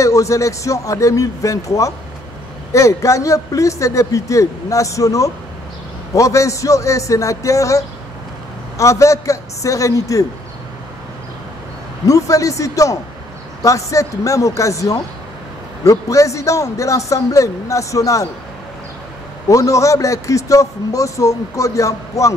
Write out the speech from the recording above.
Aux élections en 2023 et gagner plus de députés nationaux, provinciaux et sénateurs avec sérénité. Nous félicitons par cette même occasion le président de l'Assemblée nationale, honorable Christophe Mboso Nkodia Pwanga.